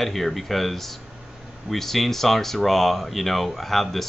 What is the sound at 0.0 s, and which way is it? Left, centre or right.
Speech, centre.